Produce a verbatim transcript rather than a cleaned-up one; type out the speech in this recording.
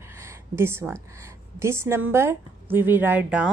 This one, this number we will write down.